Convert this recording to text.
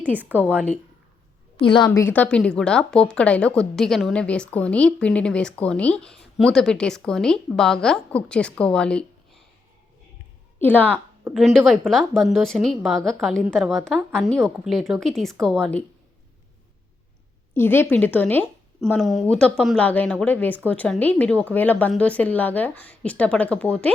తీసుకోవాలి. ఇలా మిగతా పిండి కూడా పోపు కడాయిలో కొద్దిగా నూనె వేసుకొని పిండిని వేసుకొని మూత పెట్టేసుకొని బాగా కుక్ చేసుకోవాలి. ఇలా రెండు వైపులా బందోసని బాగా కాలిన తర్వాత అన్నీ ఒక ప్లేట్లోకి తీసుకోవాలి. ఇదే పిండితోనే మనం ఊతప్పం లాగైనా కూడా వేసుకోవచ్చు అండి. మీరు ఒకవేళ బందోసలాగా ఇష్టపడకపోతే.